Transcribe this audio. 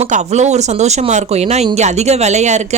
நமக்கு அவ்வளோ ஒரு சந்தோஷமா இருக்கும். ஏன்னா இங்கே அதிக விலையா இருக்கு.